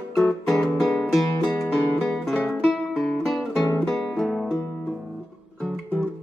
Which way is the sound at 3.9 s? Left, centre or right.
Centre.